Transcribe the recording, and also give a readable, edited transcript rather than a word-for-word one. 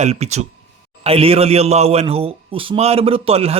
കൽപ്പിച്ചു. അലി റളിയല്ലാഹു അൻഹു ഉസ്മാൻ ഇബ്നു ത്വൽഹ.